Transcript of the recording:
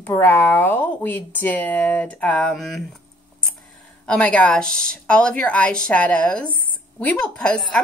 Brow. We did, oh my gosh, all of your eyeshadows. We will post, I'm